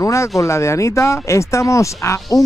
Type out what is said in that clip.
Una, con la de Anita. Estamos a un